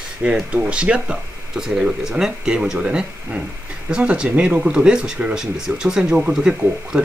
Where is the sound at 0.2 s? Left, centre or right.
Centre.